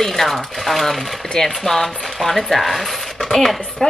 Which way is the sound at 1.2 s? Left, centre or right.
Centre.